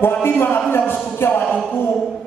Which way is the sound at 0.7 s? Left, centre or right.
Left.